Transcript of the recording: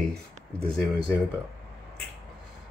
With the 0-0, but.